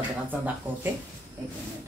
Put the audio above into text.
पदराचा दाखवते, एक मिनिट.